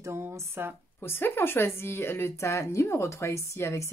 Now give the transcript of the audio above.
Pour ceux qui ont choisi le tas numéro 3 ici avec